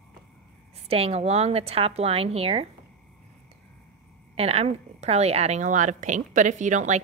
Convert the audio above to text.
Staying along the top line here. And I'm probably adding a lot of pink, but if you don't like